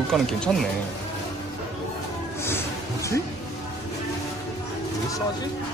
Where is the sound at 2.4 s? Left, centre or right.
Centre.